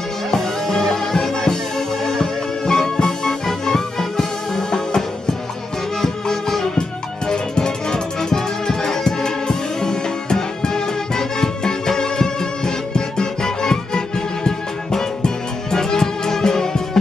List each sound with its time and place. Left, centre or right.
0.3 s music: centre